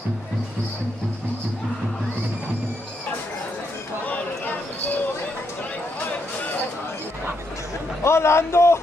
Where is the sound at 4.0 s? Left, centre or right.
Left.